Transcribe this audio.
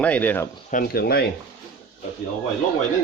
ในเด้ครับ หั่นเครื่องใน ก็สิเอาไว้ลงไว้ใน